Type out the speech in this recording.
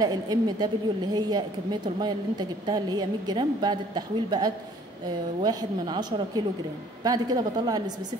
ال MW اللي هي كمية المية اللي انت جبتها اللي هي 100 جرام، بعد التحويل بقت 1 من 10 كيلو جرام. بعد كده بطلع ال specific.